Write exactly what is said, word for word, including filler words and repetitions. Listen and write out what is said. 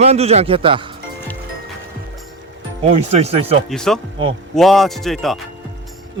그만두지 않겠다. 어, 있어, 있어, 있어. 있어? 어. 와, 진짜 있다.